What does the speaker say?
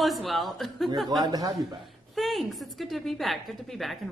Is well. We are glad to have you back. Thanks. It's good to be back. Good to be back in